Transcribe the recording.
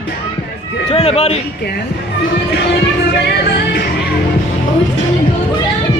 Turn it, buddy.